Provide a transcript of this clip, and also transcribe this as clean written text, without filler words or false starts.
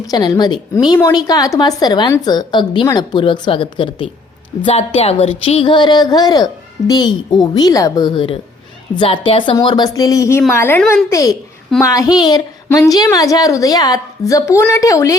चॅनलमध्ये मी मोनिका तुम्हा सर्वांचं अगदी मनपूर्वक स्वागत करते. जात्यावरची घर घर देई ओवीला बहर. जात्यासमोर बसलेली ही मालण म्हणते, माहेर म्हणजे माझ्या हृदयात जपून ठेवलेली.